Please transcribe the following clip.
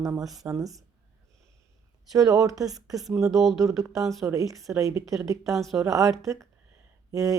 Anlamazsanız. Şöyle orta kısmını doldurduktan sonra, ilk sırayı bitirdikten sonra artık